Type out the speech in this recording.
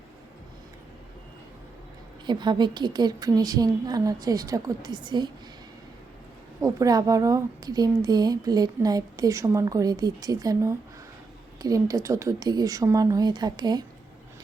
এভাবে কেকের ফিনিশিং আনার চেষ্টা করতেছি। উপরে আবারও ক্রিম দিয়ে প্লেট নাইফ দিয়ে সমান করে দিচ্ছি, যেন ক্রিমটা চতুর্দিকে সমান হয়ে থাকে।